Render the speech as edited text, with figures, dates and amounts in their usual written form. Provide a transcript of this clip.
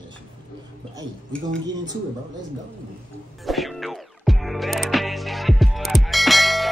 But hey, we gonna get into it, bro. Let's go. You do.